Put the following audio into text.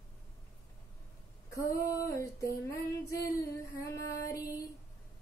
खोज दे मंजिल हमारी।